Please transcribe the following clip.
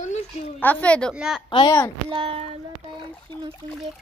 Nu știu. Afedo, Aian. L-a luat Aian și nu știu unde.